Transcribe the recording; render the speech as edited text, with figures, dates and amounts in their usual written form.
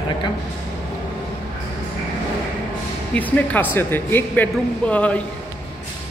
इसमें खासियत है, एक बेडरूम।